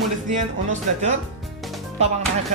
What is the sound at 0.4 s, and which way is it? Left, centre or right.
Speech, right.